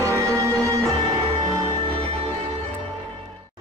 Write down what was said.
(no speech)